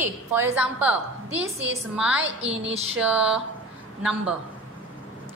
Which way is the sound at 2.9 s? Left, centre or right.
Centre.